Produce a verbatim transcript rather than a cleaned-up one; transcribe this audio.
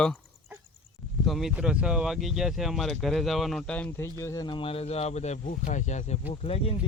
તો મિત્રો, છ વાગી ગયા છે, અમારે ઘરે જવાનો ટાઈમ થઈ ગયો છે ને અમારે જો આ બધા ભૂખા છે, ભૂખ લાગી ને.